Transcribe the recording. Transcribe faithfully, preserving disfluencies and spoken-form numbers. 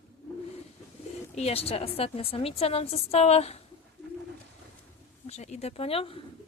I jeszcze ostatnia samica nam została. Także idę po nią.